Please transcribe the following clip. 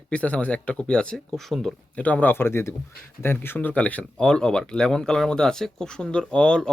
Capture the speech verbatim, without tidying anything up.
Piece আছে আমার একটা কপি আছে, খুব সুন্দর। এটা আমরা অফারে দিয়ে দিব। দেখেন কি সুন্দর collection, all over lemon কালারের মধ্যে আছে, খুব সুন্দর অল।